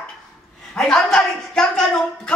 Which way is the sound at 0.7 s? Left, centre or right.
Centre.